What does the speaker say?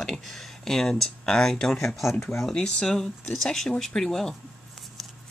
And I don't have Pot of Duality, so this actually works pretty well.